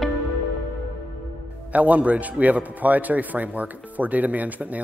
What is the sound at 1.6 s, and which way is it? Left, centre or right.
Speech, right.